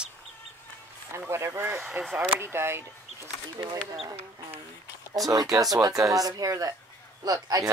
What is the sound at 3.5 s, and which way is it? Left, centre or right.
Speech, right.